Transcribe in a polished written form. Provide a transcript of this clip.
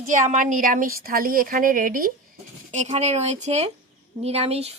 যে আমার নিরামিষ থালি এখানে রেডি। এখানে রয়েছে নিরামিষ।